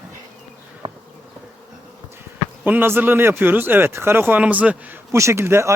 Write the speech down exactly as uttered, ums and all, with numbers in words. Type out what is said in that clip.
Bunun hazırlığını yapıyoruz. Evet, karakovanımızı bu şekilde.